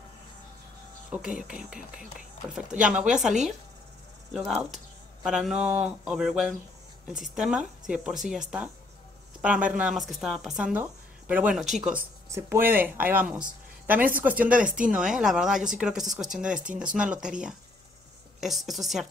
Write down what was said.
Ok. Perfecto. Ya me voy a salir. Log out. Para no overwhelm el sistema. Si de por sí ya está. Es para ver nada más que estaba pasando. Pero bueno, chicos, se puede. Ahí vamos. También esto es cuestión de destino, ¿eh? La verdad, yo sí creo que esto es cuestión de destino. Es una lotería. Eso es cierto.